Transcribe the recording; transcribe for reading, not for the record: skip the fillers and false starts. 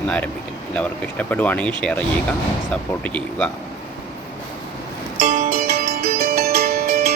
ആരംഭിക്കുന്നു. എല്ലാവർക്കും ഇഷ്ടപ്പെടുവാണെങ്കിൽ ഷെയർ ചെയ്യുക, സപ്പോർട്ട് ചെയ്യുക.